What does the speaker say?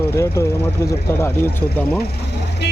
Rate ఏమట్టుకు చెప్తాడో అడిగి చూద్దాము.